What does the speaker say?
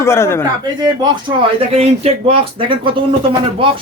করা যাবে না। এই যে বক্স হয়, দেখেন ইনটেক বক্স, দেখেন কত উন্নত মানের বক্স।